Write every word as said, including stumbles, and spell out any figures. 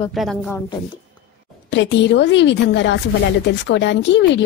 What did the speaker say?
శుభప్రదంగా ఉంటుంది. ప్రతిరోజు ఈ విధంగా రాశి ఫలాలు తెలుసుకోవడానికి వీడియో.